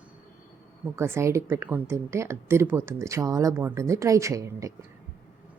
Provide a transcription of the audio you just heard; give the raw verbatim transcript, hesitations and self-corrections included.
ముక్క సైడ్కి పెట్టుకొని తింటే అద్దరిపోతుంది, చాలా బాగుంటుంది. ట్రై చేయండి.